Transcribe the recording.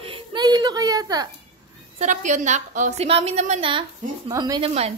Nahilo ka yata. Sarap yun, nak. Oh, si Mami naman ah. Mami naman.